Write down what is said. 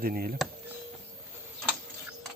Deneyelim.